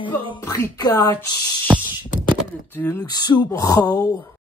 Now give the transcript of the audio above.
Paprika. En natuurlijk soep. Mongool.